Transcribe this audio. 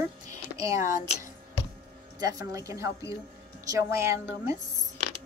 And definitely can help you. Joanne Loomis.